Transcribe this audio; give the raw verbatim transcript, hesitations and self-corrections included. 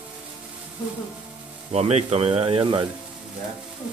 Van még, Tomi, ilyen nagy? De.